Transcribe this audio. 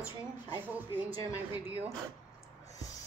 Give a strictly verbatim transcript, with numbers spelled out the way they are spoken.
I hope you enjoy my video.